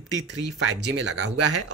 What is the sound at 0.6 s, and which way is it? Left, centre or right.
Speech, right.